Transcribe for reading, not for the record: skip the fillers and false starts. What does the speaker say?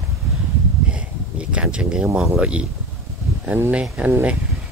มีการชะเง้อมองเราอีก อันเน่อันเน่